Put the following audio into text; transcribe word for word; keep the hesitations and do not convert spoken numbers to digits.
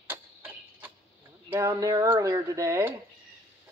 Down there earlier today.